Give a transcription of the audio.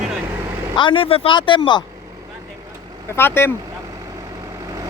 เอานี่ไฟฟ้าเต็มบ่ ไฟฟ้าเต็ม